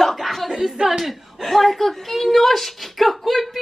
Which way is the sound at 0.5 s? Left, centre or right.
Centre.